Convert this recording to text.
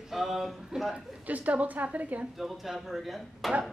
Just double tap it again. Double tap her again? Yep.